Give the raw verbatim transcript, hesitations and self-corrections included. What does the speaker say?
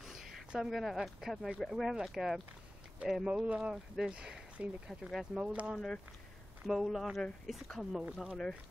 So I'm gonna uh, cut my grass. We have like a, a mow lawn, this thing to cut your grass, mow lawner, mow lawner. Is it called mow lawner?